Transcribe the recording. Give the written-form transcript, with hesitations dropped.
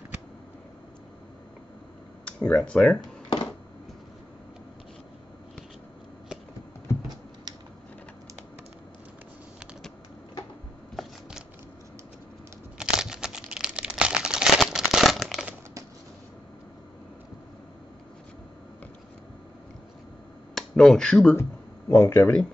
Congrats there. Nolan Schubert, longevity.